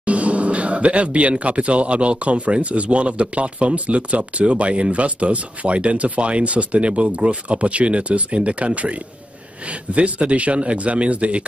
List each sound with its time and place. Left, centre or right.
0.0 s speech: right
9.9 s speech: right